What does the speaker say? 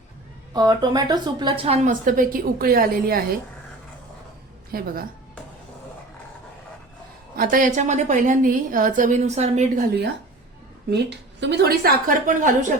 Tomato सूपला छान मस्तपैकी उकळी आलेली आहे, हे बघा. आता याच्यामध्ये पहिल्यांदा चवीनुसार मीठ घालूया. मीठ, तुम्ही थोडी साखर पण घालू शकता.